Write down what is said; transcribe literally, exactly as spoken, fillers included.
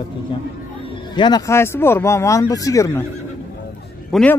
Ekan. Yana qaysi bor? Mana bu sigirmi? Buni ham.